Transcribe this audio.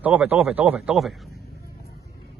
Tɔgɔ fɛ, tɔgɔ fɛ, tɔgɔ fɛ, tɔgɔ fɛ.